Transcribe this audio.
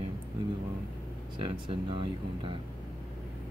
Leave me alone. Seven said, nah, you gonna die.